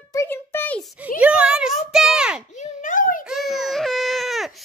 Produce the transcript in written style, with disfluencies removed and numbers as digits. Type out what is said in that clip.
Freaking face. You don't understand. You know he can.